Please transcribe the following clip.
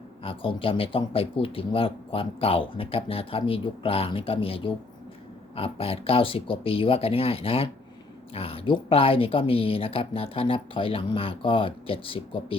คงจะไม่ต้องไปพูดถึงว่าความเก่านะครับนะถ้ามีดยุคกลางนี่ก็มีอายุ8-90 กว่าปีว่ากันง่ายนะ ยุคปลายนี่ก็มีนะครับนะถ้านับถอยหลังมาก็ 70 กว่าปี